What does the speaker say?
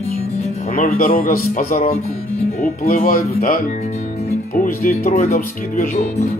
Вновь дорога с позаранку уплывает вдаль, пусть детройдовский движок.